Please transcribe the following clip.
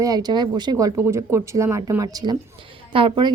এক জায়গায় বসে গল্প গুজব করছিলাম, আড্ডা মারছিলাম। তারপরে।